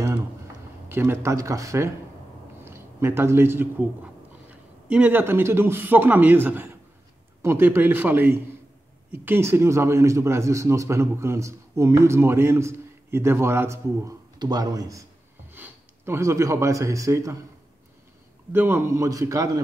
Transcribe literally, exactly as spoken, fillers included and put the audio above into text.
Que é metade café, metade leite de coco. Imediatamente eu dei um soco na mesa, velho. Apontei pra ele e falei: e quem seriam os havaianos do Brasil se não os pernambucanos? Humildes, morenos e devorados por tubarões. Então resolvi roubar essa receita. Deu uma modificada, né?